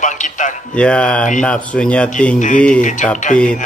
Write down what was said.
Ya, nafsunya tinggi, tapi